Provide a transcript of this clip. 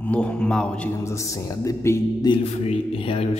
Normal, digamos assim. A DPI dele foi reajustada.